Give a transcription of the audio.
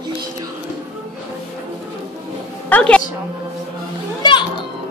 Okay. No!